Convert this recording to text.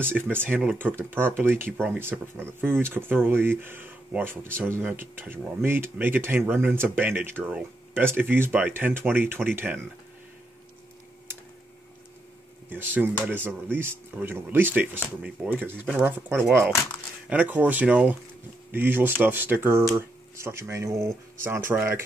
If mishandled or cooked improperly, keep raw meat separate from other foods, cook thoroughly, wash for concerns after touching raw meat, may contain remnants of Bandage Girl. Best if used by 10/20/2010. You assume that is the original release date for Super Meat Boy, because he's been around for quite a while. And of course, you know, the usual stuff, sticker, instruction manual, soundtrack.